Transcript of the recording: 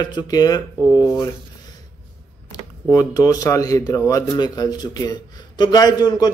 कर चुके हैं और वो 2 साल हैदराबाद में खेल चुके हैं। तो गाइस उनको।